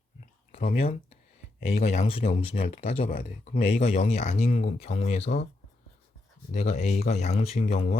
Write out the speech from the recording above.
그러면 a가 양수냐 음수냐를 또 따져봐야 돼. 그럼 a가 0이 아닌 경우에서 내가 a가 양수인 경우와